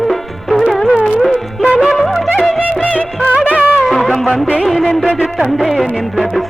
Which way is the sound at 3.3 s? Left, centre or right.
Right.